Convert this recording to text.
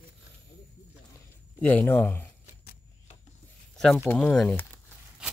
เอื้อยน้อง ส่ำโป้มือนี่